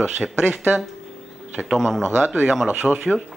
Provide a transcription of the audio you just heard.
Se prestan, se toman unos datos, digamos, los socios.